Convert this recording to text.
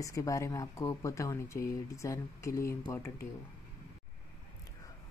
इसके बारे में आपको पता होनी चाहिए, डिज़ाइन के लिए इम्पोर्टेंट है वो।